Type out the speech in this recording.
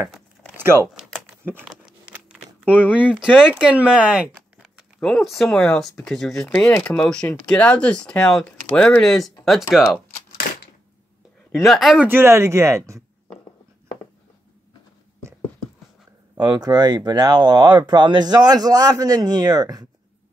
Let's go. Where are you taking me? Go somewhere else because you're just being a commotion. Get out of this town. Whatever it is, let's go. Do not ever do that again. Oh, great, but now our problem is someone's laughing in here.